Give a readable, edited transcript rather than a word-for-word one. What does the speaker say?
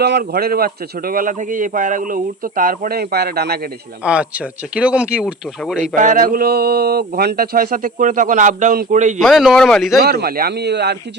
আমার ঘরের বাচ্চা, ছোটবেলা থেকেই এই পায়রাগুলো উঠতো, তারপরে আমি পায়রা ডানা কেটেছিলাম। আচ্ছা আচ্ছা, কিরকম কি উঠতো সাগর এই পায়রাগুলো? পায়রাগুলো ঘন্টা 6-7 করে তখন আপ ডাউন করেই যেত। মানে নর্মালি, তাই তো? নর্মালি, আমি আর কিছু।